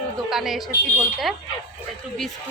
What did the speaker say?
দোকানে এসেছি বলতে একটু বিস্কুট।